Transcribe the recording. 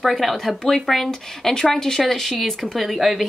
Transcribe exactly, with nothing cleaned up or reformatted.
Broken up with her boyfriend and trying to show that she is completely over